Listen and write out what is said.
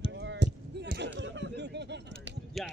Yeah.